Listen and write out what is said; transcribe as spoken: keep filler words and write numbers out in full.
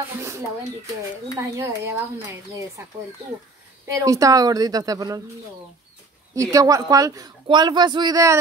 Y la Wendy, que una señora de ahí abajo me, me sacó el tubo. Pero y estaba gordita usted, perdón. No. ¿Y qué, cuál, cuál fue su idea de